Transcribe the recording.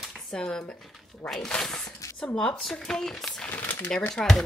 Some rice. Some lobster cakes. Never tried them.